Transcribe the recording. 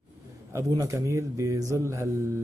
أبونا كميل، بظل.